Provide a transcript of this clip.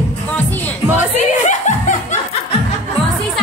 मौसी है। मौसी। मौसी।